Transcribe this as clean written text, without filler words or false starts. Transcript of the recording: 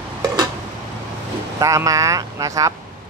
ตาม้านะครับ